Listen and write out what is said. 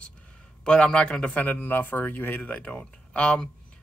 But I'm not going to defend it enough, or you hate it, I don't.